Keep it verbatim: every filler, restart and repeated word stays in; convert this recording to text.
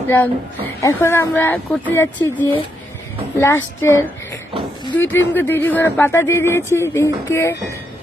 Round. এখন আমরা করতে যাচ্ছি যে লাস্টের দুই টিমকে দুইটি করে পাতা দিয়ে দিয়েছি, দেখি কে।